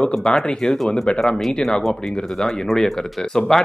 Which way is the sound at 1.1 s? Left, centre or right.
Left.